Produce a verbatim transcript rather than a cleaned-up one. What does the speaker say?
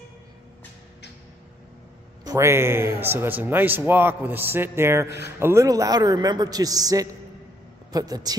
Praise. So that's a nice walk with a sit there. A little louder. Remember to sit, put the T.